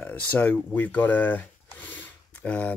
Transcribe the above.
So we've got a